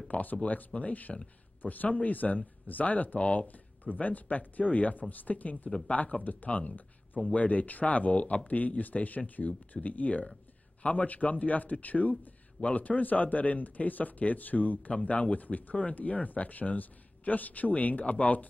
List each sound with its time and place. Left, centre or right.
0.1 s a man's voice: left